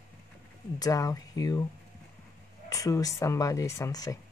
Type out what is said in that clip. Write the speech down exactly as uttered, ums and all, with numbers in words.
Downhill to somebody something.